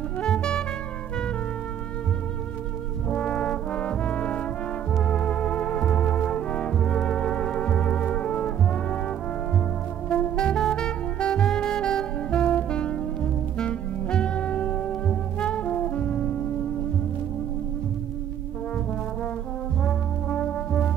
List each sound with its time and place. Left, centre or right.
0.2 s music: centre
3.1 s brass instrument: left
5.0 s organ: left
10.0 s saxophone: centre
15.3 s music: left
19.8 s brass instrument: left